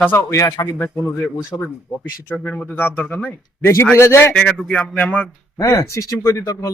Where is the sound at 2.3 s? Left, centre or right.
Centre.